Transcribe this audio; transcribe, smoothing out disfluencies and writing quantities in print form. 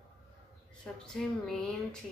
सबसे मेन चीज़।